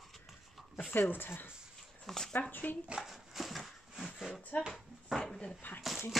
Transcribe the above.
A filter. So the battery and filter. Get rid of the packaging.